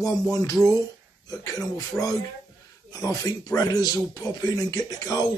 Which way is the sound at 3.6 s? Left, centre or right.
Left.